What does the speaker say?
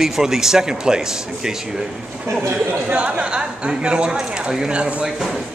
For the second place, in case you. No, I'm not. You don't want to. Are you going to want to play?